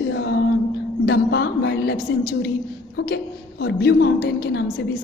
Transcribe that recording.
Dampa wild life sanctuary, okay, और blue mountain के नाम से भी।